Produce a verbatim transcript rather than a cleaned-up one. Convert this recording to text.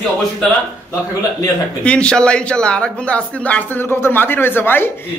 অবশ্যই তারা লক্ষাগুলো নিয়ে থাকবেন ইনশাল্লাহ ইনশাল্লাহ। আরেক বন্ধু আজকে কিন্তু আর্সেনাল কবুতর মাদি রয়েছে ভাই।